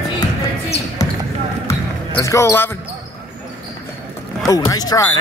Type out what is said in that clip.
Let's go, 11. Oh, nice try.